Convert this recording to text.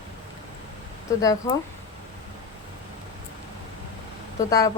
তো দেখো, তো তারপর।